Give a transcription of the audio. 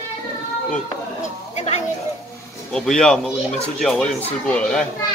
我不要，你们吃就好，我已经吃过了，来。